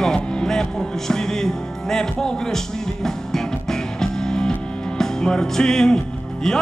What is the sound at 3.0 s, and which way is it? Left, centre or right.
Music, centre.